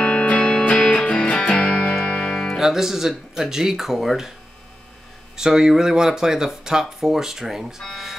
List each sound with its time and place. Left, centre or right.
0.0 s music: left
2.6 s speech: centre
5.3 s speech: centre